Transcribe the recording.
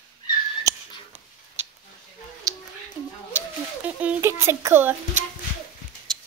Get some cool.